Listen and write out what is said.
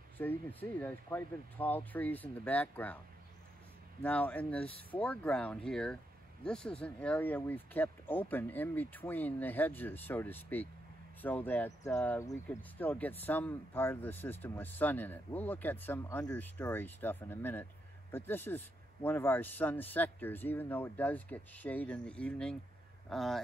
So you can see there's quite a bit of tall trees in the background. Now in this foreground here, this is an area we've kept open in between the hedges, so to speak, so that we could still get some part of the system with sun in it. We'll look at some understory stuff in a minute, but this is one of our sun sectors, even though it does get shade in the evening.